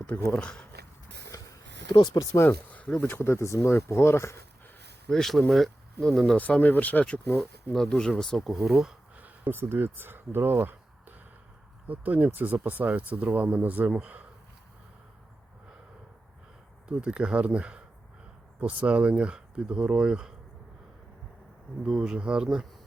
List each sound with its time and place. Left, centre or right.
0.0 s speech: centre
1.3 s a sound: left
2.5 s a sound: left
3.2 s speech: left
5.0 s speech: centre
6.3 s speech: left
7.3 s speech: centre
9.1 s speech: right
11.9 s speech: right
16.9 s speech: centre
21.8 s speech: centre